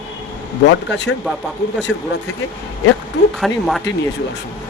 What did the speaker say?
বট গাছের বা পাকুড় গাছের গোড়া থেকে একটুখানি মাটি নিয়ে চলে আসুন।